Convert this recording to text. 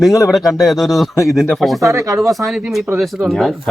നിങ്ങൾ ഇവിടെ കണ്ട ഏതൊരു ഇതിന്റെ ഫോട്ടോ. സാറേ, കടുവ സാന്നിധ്യം ഈ പ്രദേശത്തുണ്ട്. ഞാൻ.